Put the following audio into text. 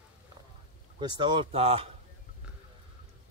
Questa volta.